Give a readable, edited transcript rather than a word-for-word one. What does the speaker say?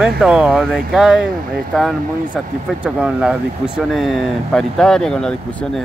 Momento de CAE están muy satisfechos con las discusiones paritarias, con las discusiones.